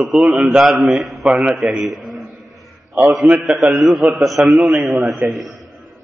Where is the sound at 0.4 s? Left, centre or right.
Centre.